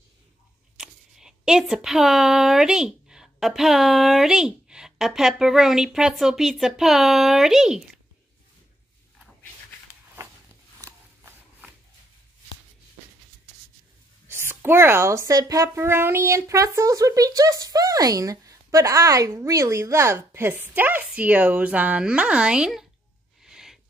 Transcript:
It's a party, a party, a pepperoni pretzel pizza party. Squirrel said pepperoni and pretzels would be just fine, but I really love pistachios on mine.